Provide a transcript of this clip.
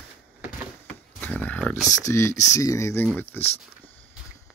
Kind of hard to see anything with this.